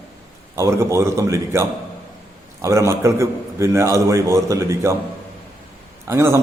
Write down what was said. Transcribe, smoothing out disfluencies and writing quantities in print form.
അവർക്ക് പൗരത്വം ലഭിക്കാം. അവരെ മക്കൾക്ക് പിന്നെ അതുവഴി പൗരത്വം ലഭിക്കാം. അങ്ങനെ.